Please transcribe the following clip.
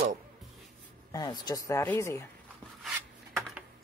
And it's just that easy.